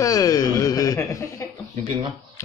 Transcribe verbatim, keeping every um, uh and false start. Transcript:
อ จริงๆนะ